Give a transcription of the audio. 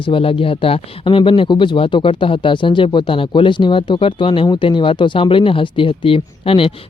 હસવા લાગ્યા હતા. અમે બંને ખૂબ જ વાતો કરતા હતા. સંજય પોતાના કોલેજની વાતો કરતો અને હું તેની વાતો સાંભળીને હસતી હતી અને.